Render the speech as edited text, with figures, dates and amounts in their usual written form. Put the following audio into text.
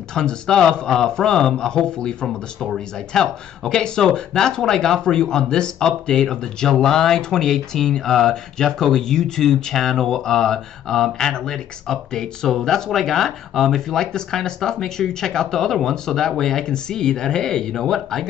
Tons of stuff from hopefully from the stories I tell. Okay, so that's what I got for you on this update of the July 2018 Jeff Koga YouTube channel analytics update. So that's what I got. If you like this kind of stuff, make sure you check out the other ones so that way I can see that, hey, you know what? I